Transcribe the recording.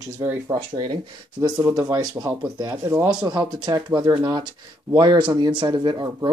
Which is very frustrating. So this little device will help with that. It'll also help detect whether or not wires on the inside of it are broken.